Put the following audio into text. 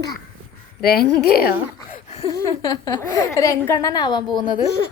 രംഗയോ? രംഗണ്ണനാവാൻ പോകുന്നത്.